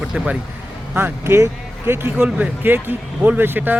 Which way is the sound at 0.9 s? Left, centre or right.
Right.